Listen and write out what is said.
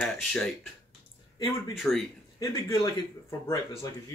Hat-shaped It would be treat. It'd be good like for breakfast. Like if